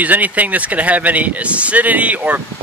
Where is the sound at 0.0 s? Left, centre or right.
Right.